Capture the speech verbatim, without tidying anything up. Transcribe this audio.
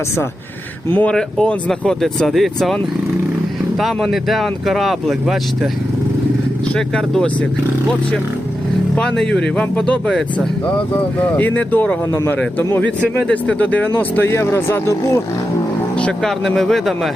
Краса. Море он знаходиться. Дивіться, он там он іде он кораблик, бачите? Шикардосик. В общем, пане Юрій, вам подобається? Да, да, да. І недорого номери. Тому від сімдесяти до дев'яноста євро за добу з шикарними видами.